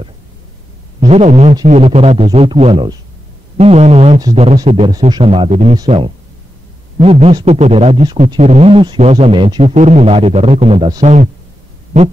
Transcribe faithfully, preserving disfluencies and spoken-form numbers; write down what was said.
Geralmente ele terá dezoito anos, um ano antes de receber seu chamado de missão. E o bispo poderá discutir minuciosamente o formulário de recomendação no